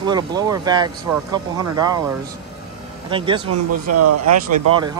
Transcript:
Little blower vacs for a couple hundred dollars. I think this one was I actually bought at